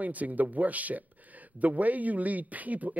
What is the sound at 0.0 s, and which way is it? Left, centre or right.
Speech, right.